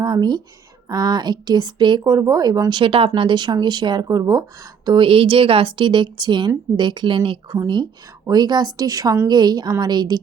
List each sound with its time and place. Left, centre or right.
0.0 s speech: right
2.0 s speech: right
4.1 s speech: right
4.9 s speech: right
8.3 s speech: right
9.2 s speech: right